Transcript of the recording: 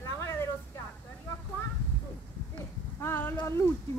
La maga dello scatto arriva qua. Ah, all'ultimo.